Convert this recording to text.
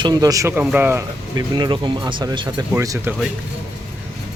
আসুন দর্শক, আমরা বিভিন্ন রকম আচারের সাথে পরিচিত হই।